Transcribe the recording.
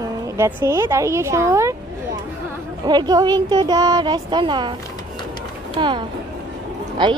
That's it? Are you sure? Yeah. We're going to the restaurant na. Huh. Are you